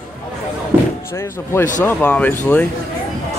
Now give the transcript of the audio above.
Change the place up, obviously.